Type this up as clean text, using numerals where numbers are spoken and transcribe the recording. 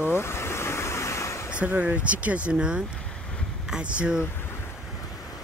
서로를 지켜주는 아주.